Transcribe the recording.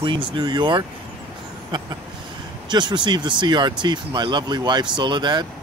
Queens, New York. Just received the CRT from my lovely wife, Soledad.